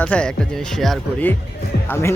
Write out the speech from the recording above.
সাথে একটা জিনিস শেয়ার করি। আমি।